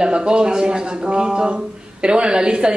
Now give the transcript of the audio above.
Pacó hicimos hace poquito. Pero bueno, en la lista de